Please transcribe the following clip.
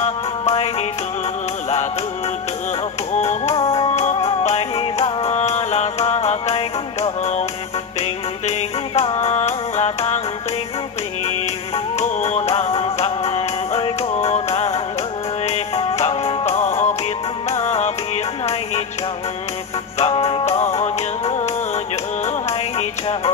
Bay từ là từ cửa phố, bay ra là ra cánh đồng, tình tình tang là tang tình tình. Cô nàng rằng ơi cô nàng ơi, rằng có biết biết hay chẳng, rằng có nhớ nhớ hay chẳng.